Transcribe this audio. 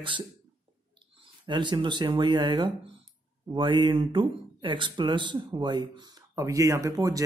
x, LCM तो same वही आएगा, y into x plus y। अब ये यहाँ पे पहुंच।